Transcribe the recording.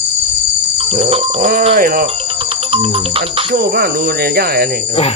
โอ้ยเนาะ อันโทรมาดูเนี่ยยายอันนี้ก็